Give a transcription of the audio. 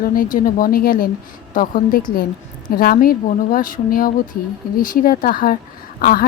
জন্য বনে গেলেন, তখন দেখলেন রামের বনবাস শুনে অবধি ঋষিরা তাহার আহার।